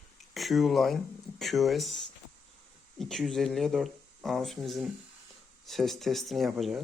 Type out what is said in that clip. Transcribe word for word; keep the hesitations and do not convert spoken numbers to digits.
Q-Line Q S iki yüz elliye dört amfimizin ses testini yapacağız.